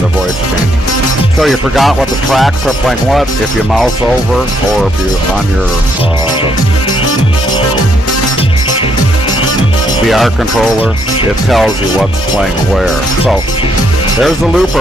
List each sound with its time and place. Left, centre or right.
1.4 s speech: centre
10.0 s speech: centre